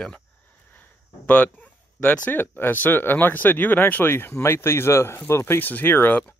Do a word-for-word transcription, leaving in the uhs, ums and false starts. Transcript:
But that's it. As so, and like I said, you can actually mate these, uh, little pieces here up.